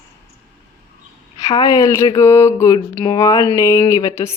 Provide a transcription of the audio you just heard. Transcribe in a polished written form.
Hi ಎಲ್ರಿಗೂ, good morning. ಇವತ್ತು.